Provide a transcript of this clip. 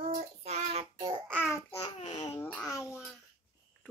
Satu akan ayah.